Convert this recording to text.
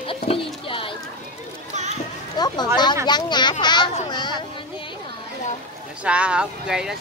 Ít cái gì trời. Góp mà tao dân nhà xa không à. Nhà xa hả? Gây đó.